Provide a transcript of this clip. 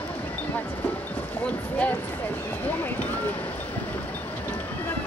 Вот дома и.